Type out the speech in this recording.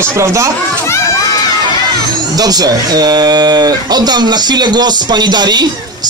Prawda? Dobrze, oddam na chwilę głos pani Darii.